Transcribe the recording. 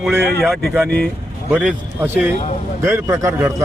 मुळे या ठिकाणी बरेच असे गैरप्रकार घडतात.